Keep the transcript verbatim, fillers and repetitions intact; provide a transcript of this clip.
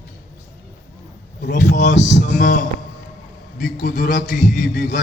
رفع السماء بقدرته.